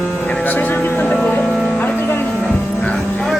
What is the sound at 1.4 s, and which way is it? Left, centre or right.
Music, centre.